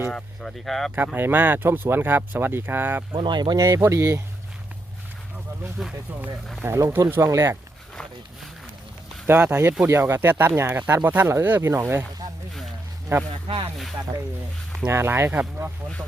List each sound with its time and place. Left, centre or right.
0.1 s speech: centre
0.9 s speech: right
3.1 s speech: right
3.6 s speech: right
5.8 s speech: centre
6.7 s speech: right
9.3 s speech: right
13.1 s speech: right
14.8 s speech: right